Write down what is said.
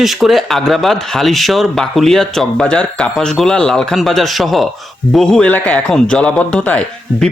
বিশেষ করে আগ্রাবাদ, হালিশহর, বাকুলিয়া, চকবাজার, কাপাসগোলা, লালখান বাজার সহ বহু এলাকা এখন জলাবদ্ধতায়।